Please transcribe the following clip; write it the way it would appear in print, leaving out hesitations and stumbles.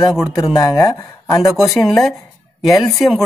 தான் கொடுத்துருந்தாங்க. அந்த கொஷினில் எல்சிஎம்.